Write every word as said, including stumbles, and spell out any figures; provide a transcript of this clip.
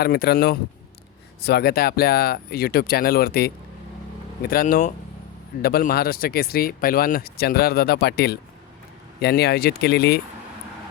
मित्रांनो, स्वागत आहे आपल्या यूट्यूब चॅनलवरती. मित्रांनो, डबल महाराष्ट्र केसरी पैलवान चंद्रहारदादा पाटील यांनी आयोजित केलेली.